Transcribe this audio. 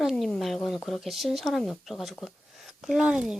말고는 그렇게 쓴 사람이 없어가지고 클라라님.